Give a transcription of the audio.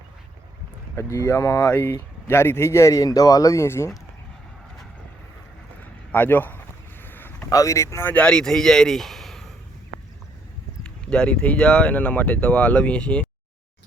હજી આમાં એ જારી થઈ જાય રહી, એની દવા લવીએ છીએ. આ જો આવી રીતના જારી થઈ જાય રહી, જારી થઈ જાય એના માટે દવા લવીએ છીએ.